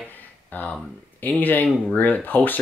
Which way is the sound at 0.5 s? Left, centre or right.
Left.